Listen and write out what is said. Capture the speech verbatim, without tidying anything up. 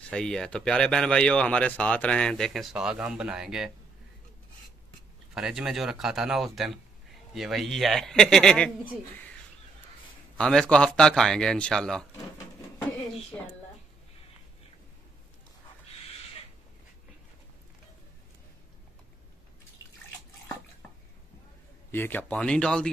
सही है। तो प्यारे बहन भाइयों हमारे साथ रहें। देखें साग हम बनाएंगे, फ्रिज में जो रखा था ना उस दिन, ये वही है। हाँ जी। हम इसको हफ्ता खाएंगे इंशाल्लाह। इंशाल्लाह। ये क्या पानी डाल दिया?